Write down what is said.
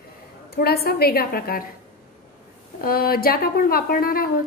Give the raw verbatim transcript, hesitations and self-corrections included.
थोडासा वेगळा प्रकार, ज्यात आपण वापरणार आहोत.